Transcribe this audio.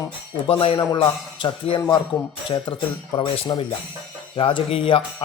ഉപനയനമുള്ള ക്ഷത്രിയന്മാർക്കും ക്ഷേത്രത്തിൽ പ്രവേശനമില്ല. രാജകീയ.